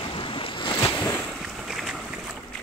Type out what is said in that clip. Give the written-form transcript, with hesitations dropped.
(no speech)